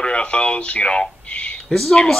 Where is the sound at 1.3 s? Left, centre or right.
Left.